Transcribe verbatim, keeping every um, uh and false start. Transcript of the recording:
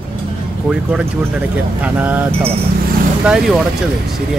കോഴിക്കോടൻ ചൂടിന്റെ ഇടയ്ക്ക് തണുത്ത വെള്ളം. കാന്താരി ഉടച്ചത് ശരിയായി.